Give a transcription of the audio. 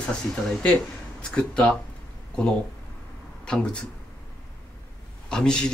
させていただいて作ったこの短靴、網尻。